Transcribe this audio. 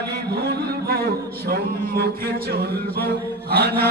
ভুলবো, সম্মুখে চলবো।